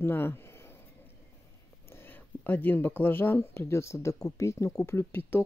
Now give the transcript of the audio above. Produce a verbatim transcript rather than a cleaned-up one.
На один баклажан придется докупить, но куплю пяток.